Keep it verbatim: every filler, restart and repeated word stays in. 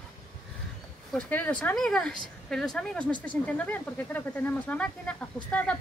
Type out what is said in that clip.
Pues queridos amigas, queridos amigos, me estoy sintiendo bien porque creo que tenemos la máquina ajustada.